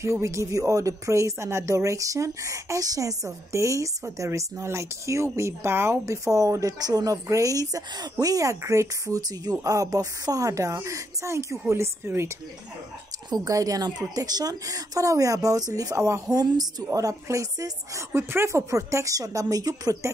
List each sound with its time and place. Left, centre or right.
0.0 s speech: right
13.3 s speech: right
18.1 s speech: right